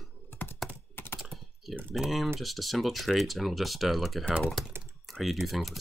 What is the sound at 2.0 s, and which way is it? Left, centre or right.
Speech, centre.